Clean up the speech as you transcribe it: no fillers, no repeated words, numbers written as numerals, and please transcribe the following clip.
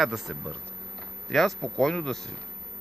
Да се бърза. Трябва спокойно да се.